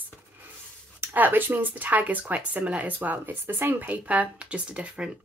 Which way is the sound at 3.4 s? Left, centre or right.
Right.